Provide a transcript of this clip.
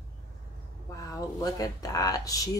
Wow, look at that. She